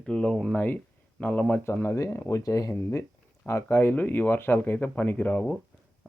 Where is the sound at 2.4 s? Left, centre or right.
Left.